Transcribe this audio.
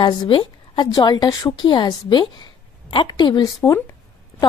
আসবে আর জলটা শুকিয়ে আসবে, 1 টেবিল স্পুন।